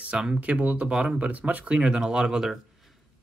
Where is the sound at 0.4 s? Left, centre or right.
Right.